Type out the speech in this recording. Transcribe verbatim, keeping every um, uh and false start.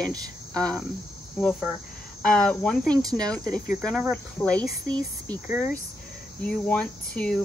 Inch um, woofer. Uh, one thing to note that if you're gonna replace these speakers, you want to